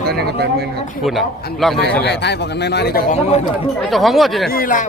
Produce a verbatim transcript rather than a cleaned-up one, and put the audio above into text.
ตอนนี้ก็แปดหมื่นครับ คุณอ่ะลองมือกันแล้ว ไทยบอกกันน้อยๆในเจ้าของ เจ้าของงวดอยู่เนี่ย นี่ละ